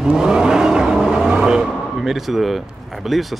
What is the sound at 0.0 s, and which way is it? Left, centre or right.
Vehicle, centre.